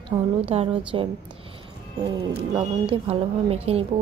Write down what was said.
হলুদ আর হচ্ছে লবণ দিয়ে ভালোভাবে মেখে নিব।